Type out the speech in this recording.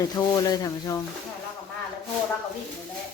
โทรเลยท่านผู้ชม เราก็มาแล้วโทรเราก็วิ่งอยู่แล้ว